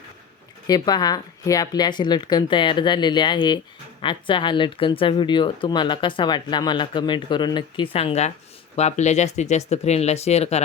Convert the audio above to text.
हे पहा, हे आपले असे लटकन तयार झालेले आहे. आजचा हा लटकनचा व्हिडिओ तुम्हाला कसा वाटला मला कमेंट करून नक्की सांगा व आपल्या जास्तीत जास्त फ्रेंडला शेअर करा.